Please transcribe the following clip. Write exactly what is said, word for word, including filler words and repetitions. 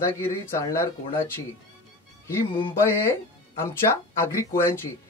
दादागिरी चालणार कोणाची? ही मुंबई आहे आमच्या आगरी कोळ्यांची.